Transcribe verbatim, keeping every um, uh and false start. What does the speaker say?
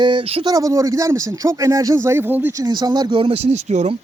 Ee, şu tarafa doğru gider misin? Çok enerjin zayıf olduğu için insanlar görmesini istiyorum.